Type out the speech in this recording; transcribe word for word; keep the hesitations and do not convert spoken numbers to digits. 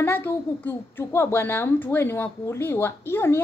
Manake huku ukichukua bwana mtu we ni wakuuliwa, hiyo ni.